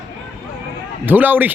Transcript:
Dhulauri.